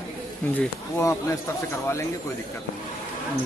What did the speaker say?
जी। वो हम अपने स्तर से करवा लेंगे, कोई दिक्कत नहीं है।